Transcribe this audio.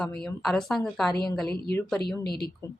சமயம் அரசாங்க காரியங்களில் இழுபறியும் நீடிக்கும்.